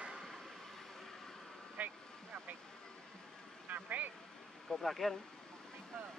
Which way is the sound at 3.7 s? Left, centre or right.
Right.